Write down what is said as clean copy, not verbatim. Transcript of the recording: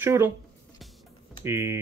Chewtle.